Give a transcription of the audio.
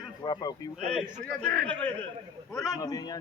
Złapał piłkę. Wznowienia.